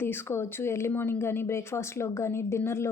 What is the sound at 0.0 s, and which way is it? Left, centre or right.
A woman's voice, left.